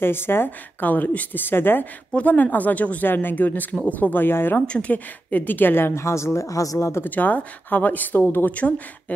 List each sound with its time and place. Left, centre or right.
0.0 s speech: left
4.6 s a woman's voice: centre; by 6.9 s left
7.1 s a woman's voice: left
8.5 s speech: left